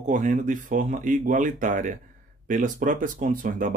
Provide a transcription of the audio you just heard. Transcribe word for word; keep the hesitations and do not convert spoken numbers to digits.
Ocorrendo de forma igualitária. Pelas próprias condições da